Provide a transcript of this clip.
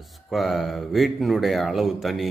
வீட்டினுடைய அளவு தனி.